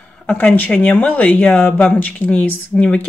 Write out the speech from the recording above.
Окончание мыла я баночки не выкидываю.